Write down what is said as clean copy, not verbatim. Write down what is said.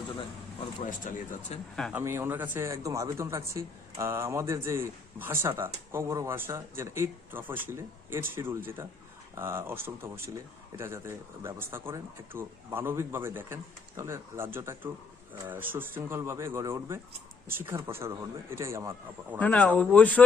জন্য ওনারা প্রয়াস চালিয়ে যাচ্ছেন। আমি ওনার কাছে একদম আবেদন রাখছি, আমাদের যে ভাষাটা, ককবরক ভাষা, যেটা 8 তফসিলে, 8 শিডিউল যেটা, অষ্টম তফসিলে, এটা যাতে ব্যবস্থা করেন, একটু মানবিকভাবে দেখেন, তাহলে রাজ্যটা একটু সুশৃঙ্খলভাবে গড়ে উঠবে, শিক্ষার প্রসার হবে। এটাই আমার না, না, অবশ্যই।